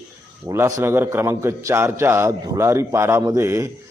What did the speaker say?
उल्हासनगर क्रमांक 4च्या धुलारीपाडामध्ये.